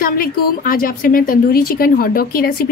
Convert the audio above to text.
अस्सलाम, आज आपसे मैं तंदूरी chicken hot dog की रेसिपी।